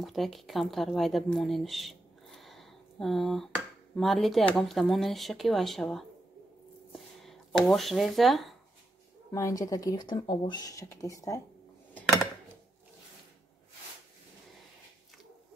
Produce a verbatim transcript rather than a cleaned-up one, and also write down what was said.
Гуфта ки камтар вайда бимоненш. Марлида ягон моненша ки вай шава. Овош реза. Ман инҷада гирифтам, овош шакидистай.